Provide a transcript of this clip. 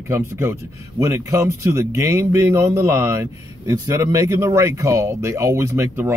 Comes to coaching. When it comes to the game being on the line, instead of making the right call, they always make the wrong.